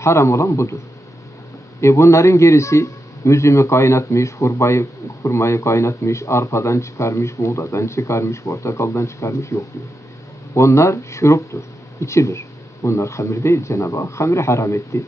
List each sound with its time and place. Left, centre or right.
0.0 s a man's voice: left
1.8 s a man's voice: left